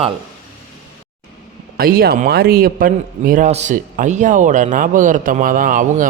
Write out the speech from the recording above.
ஐயா மாரியப்பன் மிராசு ஐயாவோட ஞாபகார்த்தமாக தான் அவங்க.